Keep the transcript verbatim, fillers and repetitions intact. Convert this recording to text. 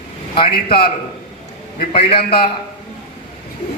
आणि इथं आलो. मी पहिल्यांदा.